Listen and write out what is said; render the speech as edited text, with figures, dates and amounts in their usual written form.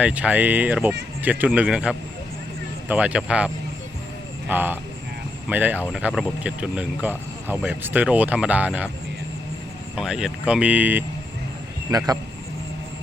ใช้ระบบ 7.1 นะครับ แต่ว่าเจ้าภาพ ไม่ได้เอานะครับ ระบบ 7.1 ก็เอาแบบสเตอริโอธรรมดานะครับ ของ IS ก็มี นะครับ